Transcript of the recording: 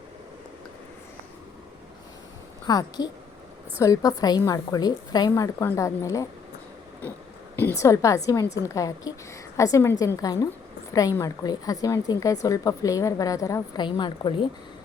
ಹಾಕಿ ಸ್ವಲ್ಪ ಫ್ರೈ ಮಾಡ್ಕೊಳ್ಳಿ. ಫ್ರೈ ಮಾಡ್ಕೊಂಡಾದಮೇಲೆ ಸ್ವಲ್ಪ ಹಸಿಮೆಣ್ಸಿನ್ಕಾಯಿ ಹಾಕಿ ಹಸಿಮೆಣ್ಸಿನ್ಕಾಯಿನೂ ಫ್ರೈ ಮಾಡ್ಕೊಳ್ಳಿ. ಹಸಿಮೆಣ್ಸಿನ್ಕಾಯಿ ಸ್ವಲ್ಪ ಫ್ಲೇವರ್ ಬರೋ ಥರ ಫ್ರೈ ಮಾಡ್ಕೊಳ್ಳಿ.